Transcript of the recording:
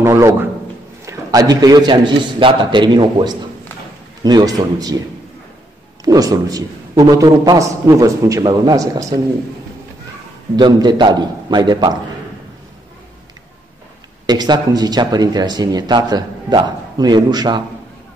Monolog. Adică eu ți-am zis, gata, termin-o cu ăsta. Nu e o soluție. Nu e o soluție. Următorul pas, nu vă spun ce mai urmează, ca să nu dăm detalii mai departe. Exact cum zicea Părintele Arsenie, tată, da, nu e Lușa,